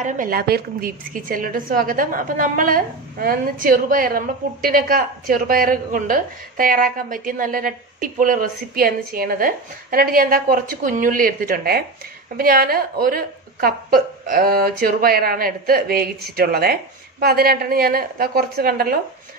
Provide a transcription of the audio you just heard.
എല്ലാ പേർക്കും ദീപ്സ് കിച്ചണിലോട്ട് സ്വാഗതം. അപ്പം നമ്മൾ ഇന്ന് ചെറുപയർ, നമ്മൾ പുട്ടിനൊക്കെ ചെറുപയർ കൊണ്ട് തയ്യാറാക്കാൻ പറ്റിയ നല്ലൊരു അടിപൊളി റെസിപ്പിയാണ് ചെയ്യണത്. അതിനായിട്ട് ഞാൻ എന്താ കുറച്ച് കുഞ്ഞുള്ളി എടുത്തിട്ടുണ്ടേ. അപ്പം ഞാൻ ഒരു കപ്പ് ചെറുപയറാണ് എടുത്ത് വേവിച്ചിട്ടുള്ളത്. അപ്പം അതിനായിട്ടാണ് ഞാൻ കുറച്ച് കണ്ടല്ലോ.